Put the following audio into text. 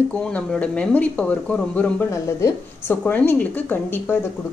நம்மளோட மெமரி பவருக்கும் ரொம்ப ரொம்ப நல்லது. ஸோ குழந்தைங்களுக்கு கண்டிப்பாக இதை கொடுக்க.